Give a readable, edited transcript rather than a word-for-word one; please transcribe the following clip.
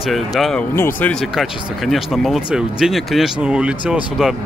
Да, ну, смотрите, качество, конечно, молодцы. Денег, конечно, улетело сюда.